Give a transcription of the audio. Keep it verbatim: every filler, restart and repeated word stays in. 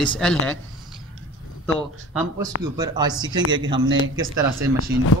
L है। तो हम उसके ऊपर आज सीखेंगे कि हमने किस तरह से मशीन को।